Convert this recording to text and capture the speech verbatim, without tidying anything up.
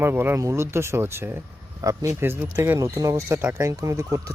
আমার বলার মূল উদ্দেশ্য হচ্ছে, আপনি ফেসবুক থেকে নতুন অবস্থায় টাকা ইনকাম যদি করতে।